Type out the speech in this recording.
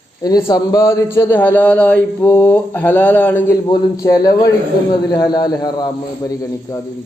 ഇനി സമ്പാദിച്ചത് ഹലാലാണെങ്കിൽ പോലും ചെലവഴിക്കുന്നതിൽ ഹലാൽ ഹറാമ് പരിഗണിക്കാതിരിക്കുക.